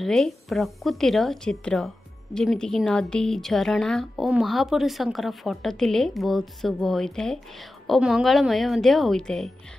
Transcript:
ପ୍ରକୃତିର ଚିତ୍ର, ଯେମିତିକି ନଦୀ, ଝରଣା ଓ ମହାପୁରୁଷଙ୍କର ଫଟୋ ଥିଲେ ବହୁତ ଶୁଭ ହୋଇଥାଏ ଓ ମଙ୍ଗଳମୟ ମଧ୍ୟ ହୋଇଥାଏ।